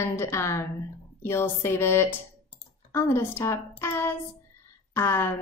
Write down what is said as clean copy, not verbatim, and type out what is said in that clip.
And you'll save it on the desktop as.